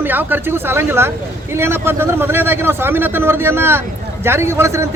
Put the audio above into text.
ಯಾವ ಖರ್ಚಿಗೂ ಸಾಲಂಗಿಲ್ಲ. ಇಲ್ಲಿ ಏನಪ್ಪ ಅಂತಂದ್ರೆ, ಮೊದಲನೇದಾಗಿ ನಾವು ಸ್ವಾಮಿನಾಥನ್ ವರದಿಯನ್ನ ಜಾರಿಗೆಗೊಳಿಸ್ರಿ ಅಂತ.